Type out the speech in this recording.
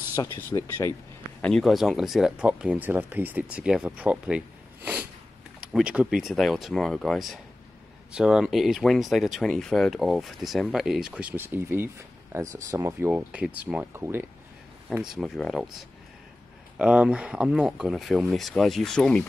Such a slick shape, and you guys aren't going to see that properly until I've pieced it together properly, which could be today or tomorrow, guys. So it is Wednesday the 23rd of December. It is Christmas Eve Eve, as some of your kids might call it, and some of your adults. I'm not going to film this, guys. You saw me.